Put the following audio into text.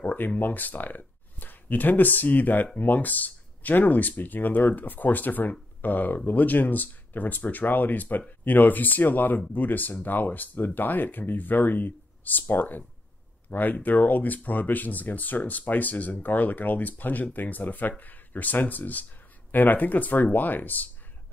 or a monk's diet. You tend to see that monks, generally speaking, and there are, of course, different religions, different spiritualities, but if you see a lot of Buddhists and Taoists, the diet can be very Spartan, right? There are all these prohibitions against certain spices and garlic and all these pungent things that affect your senses. And I think that's very wise.